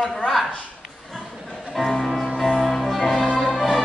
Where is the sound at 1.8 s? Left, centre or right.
Centre.